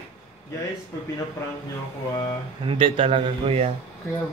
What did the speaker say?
Guys, pag pinaprank niyo ako ah. Hindi talaga, kuya. Kuya.